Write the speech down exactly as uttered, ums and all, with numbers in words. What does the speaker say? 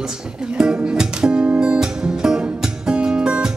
(no speech)